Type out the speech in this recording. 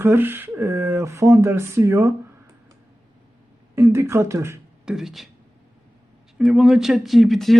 Founder CEO Indicator dedik. Şimdi bunu ChatGPT'ye